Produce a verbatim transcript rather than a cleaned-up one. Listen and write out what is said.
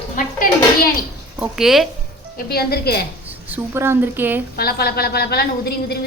Mutton biryani. Okay. எப்படி வந்திருக்கு? சூப்பராக வந்திருக்கே. பல பல பல பல பலன்னு உதிரி உதிரி.